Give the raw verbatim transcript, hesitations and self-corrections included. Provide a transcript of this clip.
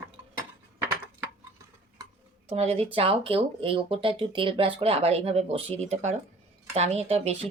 তোমরা যদি চাও কেউ এই ওপরটা একটু তেল ব্রাশ করে আবার এইভাবে বসিয়ে দিতে পারো। তা আমি এটা বেশি।